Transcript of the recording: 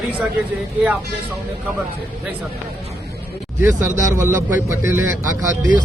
શકે છે એ આપને સૌને ખબર છે. જય સરદાર. જે સરદાર વલ્લભભાઈ પટેલે આખા દેશ